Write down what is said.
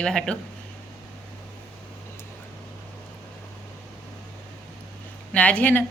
હાટું. ને આજે હે ને.